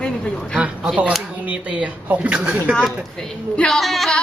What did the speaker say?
ไม่มีประโยชน์ อ่ะเอาตัวตรงนี้ตี 6 ยอมค่ะ